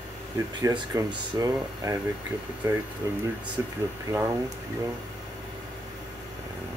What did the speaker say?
Des pièces comme ça, avec peut-être multiples plantes, là.